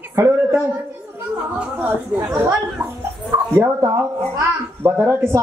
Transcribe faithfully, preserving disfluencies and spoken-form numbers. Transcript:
खड़े हो रहता है। यह बताओ, बदरा के साथ।